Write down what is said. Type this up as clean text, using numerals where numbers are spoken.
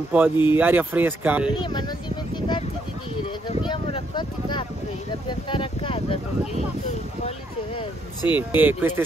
Un po' di aria fresca. Sì, ma non dimenticarti di dire che abbiamo raccolto i capperi da piantare a casa, perché io sono il pollice verde. Sì, e queste